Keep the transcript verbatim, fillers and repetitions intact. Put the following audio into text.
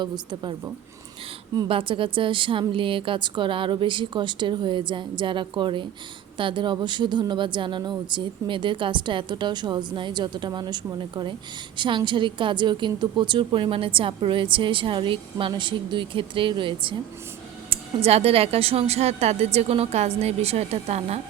বুঝতে পারবো। বাচ্চা কাচ্চা সামলিয়ে কাজ করা আরও বেশি কষ্টের হয়ে যায়। যারা করে তাদের অবশ্যই ধন্যবাদ জানানো উচিত। মেয়েদের কাজটা এতটাও সহজ নয় যতটা মানুষ মনে করে। সাংসারিক কাজেও কিন্তু প্রচুর পরিমাণে চাপ রয়েছে, শারীরিক মানসিক দুই ক্ষেত্রেই রয়েছে। যাদের একা সংসার তাদের যে কোনো কাজ নেই বিষয়টা তা না।